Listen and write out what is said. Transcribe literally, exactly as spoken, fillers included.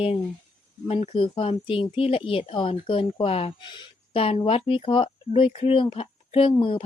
ง มันคือความจริงที่ละเอียดอ่อนเกินกว่า การวัดวิเคราะห์ด้วยเครื่องเครื่องมือ